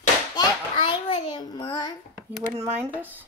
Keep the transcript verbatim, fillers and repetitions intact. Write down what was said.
That I wouldn't mind. You wouldn't mind this?